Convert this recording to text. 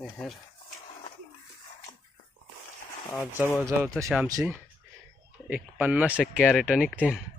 आज जवळजवळ तशी आमची एक 50 एक कॅरेट निघतील.